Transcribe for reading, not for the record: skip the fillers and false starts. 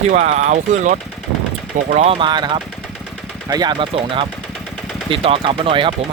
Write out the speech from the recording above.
ที่ว่าเอาขึ้นรถ หกล้อมานะครับ ให้ญาติมาส่งนะครับ ติดต่อกลับมาหน่อยครับผม